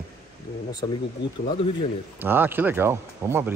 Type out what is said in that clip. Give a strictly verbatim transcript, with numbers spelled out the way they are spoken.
Do nosso amigo Guto, lá do Rio de Janeiro. Ah, que legal. Vamos abrir.